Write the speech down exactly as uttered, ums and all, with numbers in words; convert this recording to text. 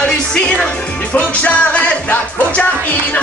J'hallucine, il faut que j'arrête la cocaïne.